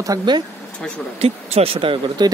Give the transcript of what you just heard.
থাকবে 600 টাকা, ঠিক 600 টাকা করে। তো এটা।